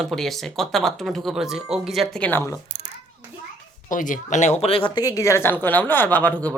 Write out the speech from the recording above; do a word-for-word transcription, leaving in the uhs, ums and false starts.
পড়ে এসছে, কর্তা বাথরুমে ঢুকে পড়েছে, ও গিজার থেকে নামলো, ওই যে মানে ওপরের ঘর থেকে গিজারে চান করে নামলো, আর বাবা ঢুকে পড়েছে।